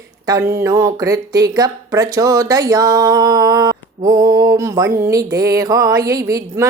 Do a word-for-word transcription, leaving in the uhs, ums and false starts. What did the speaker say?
தன்னோ கிருத்திக பிரச்சோதயா. ஓம் வன்னி தேகாயை வித்ம.